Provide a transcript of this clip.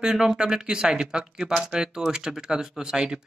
पेनडोम tablet की side effect की बात करें तो इस टैबलेट का दोस्तों साइड